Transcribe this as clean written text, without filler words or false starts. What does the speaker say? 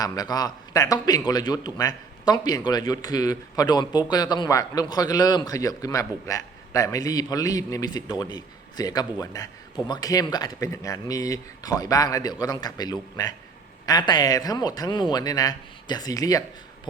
ำแล้วก็แต่ต้องเปลี่ยนกลยุทธ์ถูกไหมต้องเปลี่ยนกลยุทธ์คือ พอโดนปุ๊บก็จะต้องวางเริ่มค่อยๆเริ่มขยับขึ้นมาบุกแล้วแต่ไม่รีบเพราะรีบเนี่ยมีสิทธิ์โดนอีกเสียกระบวนนะผมว่าเข้มก็อาจจะเป็นอย่างนั้นมีถอยบ้างแล้วเดี๋ยวก็ต้องกลับไปลุกนะ แต่ทั้งหมดทั้งมวลเนี่ยนะอย่าซีเรียส